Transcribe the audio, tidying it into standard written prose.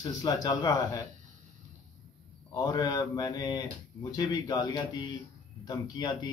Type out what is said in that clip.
सिलसिला चल रहा है और मुझे भी गालियाँ दी, धमकियाँ दी।